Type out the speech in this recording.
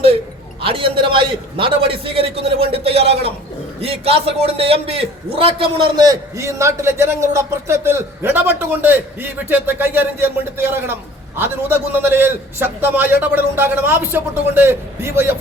അടിയന്തരമായി നടപടി സ്വീകരിക്കുന്നതിന് വേണ്ടി തയ്യാറാകണം. ഈ കാസർഗോഡിന്റെ MP ഉറക്കമുണർന്ന് ഈ നാട്ടിലെ ജനങ്ങളുടെ പ്രശ്നത്തിൽ ഇടപെട്ടുകൊണ്ട് ഈ വിഷയത്തെ കൈകാര്യം ചെയ്യാൻ വേണ്ടി തയ്യാറാകണം. അതിനുതകുന്ന നിലയിൽ ശക്തമായ ഇടപെടൽ ഉണ്ടാകണം ആവശ്യപ്പെട്ടുകൊണ്ട് DYFI.